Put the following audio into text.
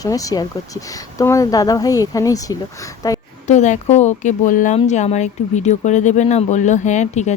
সঙ্গে শেয়ার করছি। তোমাদের দাদাভাই এখানেই ছিল, তাই তো দেখো ওকে বললাম যে আমার একটু ভিডিও করে দেবে না, বললো হ্যাঁ ঠিক আছে।